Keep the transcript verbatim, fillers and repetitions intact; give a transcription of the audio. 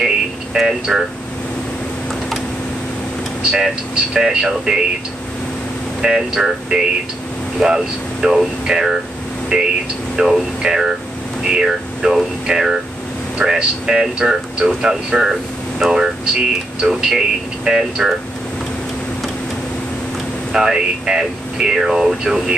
Change, enter. Set special date. Enter date. Month, don't care. Date, don't care. Year, don't care. Press enter to confirm, or C to change, enter. I am Hero Junior.